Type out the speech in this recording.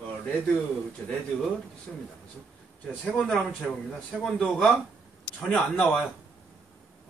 Red, 그렇죠. Red 이렇게 씁니다. 그래서 제가 색온도를 한번 재봅니다. 색온도가 전혀 안 나와요.